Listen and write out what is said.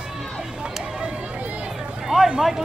All right, Michael.